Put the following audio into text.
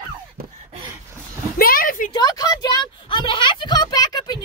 Ma'am, if you don't calm down, I'm gonna have to call back up and